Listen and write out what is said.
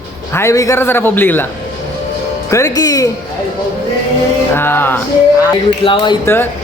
हाय बी करा जरा पब्लिकला, कर की. हा, लाईट बीट लावा इथं.